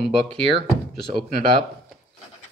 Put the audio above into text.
Book here. Just open it up.